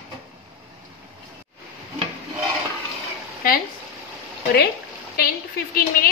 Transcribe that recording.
Friends, ஒரு 10 to 15 minutes.